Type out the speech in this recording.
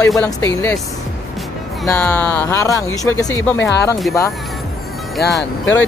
Ay walang stainless na harang. Usual kasi iba may harang, di ba? Yan. Pero